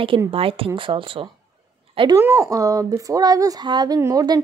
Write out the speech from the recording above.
I can buy things also. I don't know, before I was having more than